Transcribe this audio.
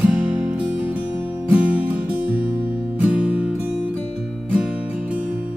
(no speech)